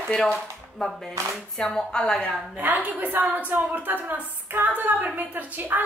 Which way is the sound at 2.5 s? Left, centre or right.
Right.